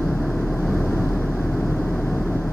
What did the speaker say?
(no speech)